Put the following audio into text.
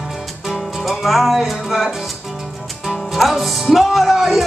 For my advice. How smart are you?